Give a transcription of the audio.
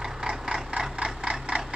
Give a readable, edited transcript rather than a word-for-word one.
(no speech)